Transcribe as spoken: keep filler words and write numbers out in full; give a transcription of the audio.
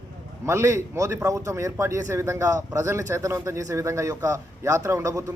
మళ్ళీ మోదీ ప్రభుత్వం ఏర్పాటు చేసే విధంగా, ప్రజల్ని చైతన్యవంతం చేసే విధంగా ఈ యొక్క యాత్ర ఉండబోతుంది.